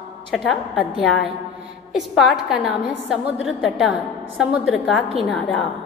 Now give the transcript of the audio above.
छठा अध्याय। इस पाठ का नाम है समुद्र तट, समुद्र का किनारा।